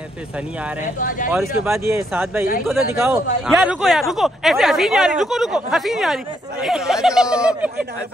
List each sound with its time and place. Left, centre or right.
0.9 s speech: left
1.3 s speech: centre